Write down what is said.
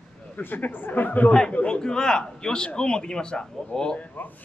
はい、僕はよしこを持ってきました。お。